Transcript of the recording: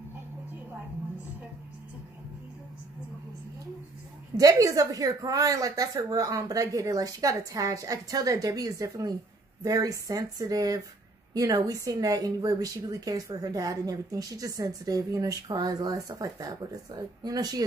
Debbie is over here crying like that's her real aunt, but I get it. Like, she got attached. I can tell that Debbie is definitely very sensitive. You know, we seen that anyway, but she really cares for her dad and everything. She's just sensitive. You know, she cries a lot of stuff like that. But it's like, you know, she